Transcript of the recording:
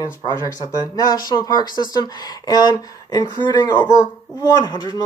Projects at the National Park System and including over $100 million.